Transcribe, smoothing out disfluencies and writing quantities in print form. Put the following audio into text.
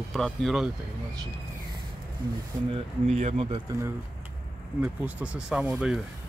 U pratnji roditelja, znači ni jedno dete ne pušta se samo da ide.